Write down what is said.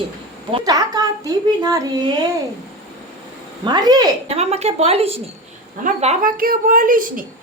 টাকা দিবি না রে মারে, আমাকে বলিস নি, আমার বাবাকেও বলিস নি।